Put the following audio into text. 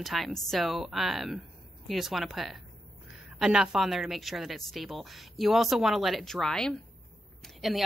Sometimes. So you just want to put enough on there to make sure that it's stable. You also want to let it dry in the